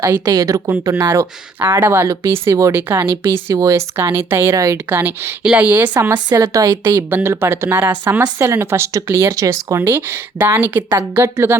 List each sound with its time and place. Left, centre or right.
0.3 s a woman's voice: right
0.9 s speech: right
4.9 s speech: right
6.3 s a woman's voice: right
6.9 s speech: right